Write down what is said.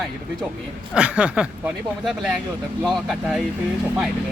จะไปซื้อโฉมนี้ ตอนนี้โปรโมชั่นมันแรงอยู่แต่รอกัดใจซื้อโฉมใหม่ไปเลย